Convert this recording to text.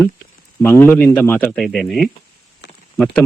ಮಂಗಳೂರಿನಿಂದ ಮಾತಾಡ್ತಾ ಇದ್ದೇನೆ. ಮತ್ತು.